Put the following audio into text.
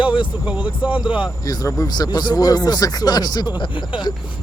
Я вислухав Олександра І зробив все і зробив по-своєму, все краще. по-своєму.